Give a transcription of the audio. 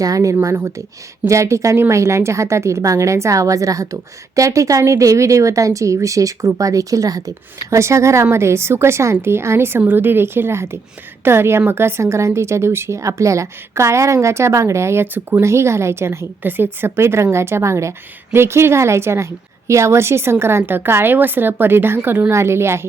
निर्माण होते. ज्या ठिकाणी महिलांच्या हातातील बांगड्यांचा आवाज राहतो त्या ठिकाणी देवी देवतांची विशेष कृपा देखील राहते. अशा घरामध्ये सुख, शांती आणि समृद्धी देखील राहते. तर या मकर संक्रांतीच्या दिवशी आपल्याला काळ्या रंगाच्या बांगड्या या चुकूनही घालायच्या नाही, तसेच सफेद रंगाच्या बांगड्या देखील घालायच्या नाही. यावर्षी संक्रांत काळे वस्त्र परिधान करून आलेले आहे.